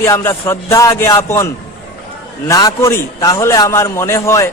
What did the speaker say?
আমরা শ্রদ্ধা জ্ঞাপন না করি, তাহলে আমার মনে হয়।